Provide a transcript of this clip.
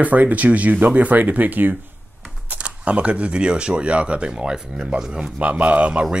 Afraid to choose you. Don't be afraid to pick you. I'm gonna cut this video short, y'all, because I think my wife and them about to come. My ring.